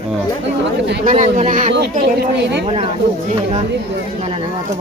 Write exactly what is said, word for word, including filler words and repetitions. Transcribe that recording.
นั่นนั่นนั่นลูกจะเห็นบ่ได้บ่น่ะลูกเห็นบ่นั่นนั่นว่าตัว.